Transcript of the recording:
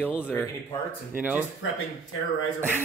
Or any parts, and you know, just prepping Terrorizer.